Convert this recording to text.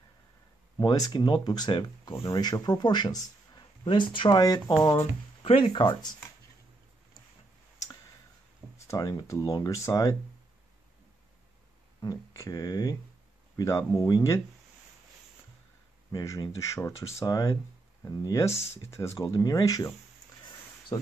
Moleskine notebooks have golden ratio proportions. Let's try it on credit cards. Starting with the longer side. Okay, without moving it. Measuring the shorter side. And yes, it has golden mean ratio. So